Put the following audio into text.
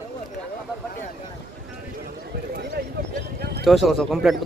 જોઈ શકો છો કમ્પ્લીટ.